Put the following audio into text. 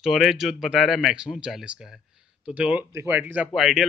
Storage जो बता रहा है मैक्सिमम 40 का है। तो देखो एटलीस्ट आपको आइडिया।